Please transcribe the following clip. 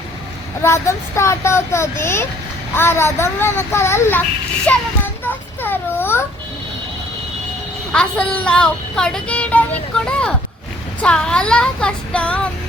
రథం స్టార్ట్ అవుతుంది. ఆ రథం వెనకాల లక్షల మంది వస్తారు. అసలు నా ఒక్క అడుగు వేయడానికి కూడా చాలా కష్టం.